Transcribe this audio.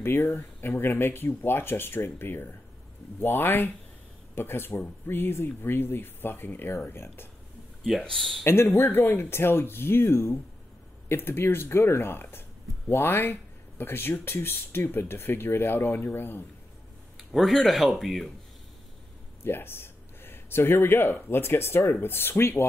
Beer, and we're going to make you watch us drink beer. Why? Because we're really, really fucking arrogant. Yes. And then we're going to tell you if the beer's good or not. Why? Because you're too stupid to figure it out on your own. We're here to help you. Yes. So here we go. Let's get started with Sweetwater.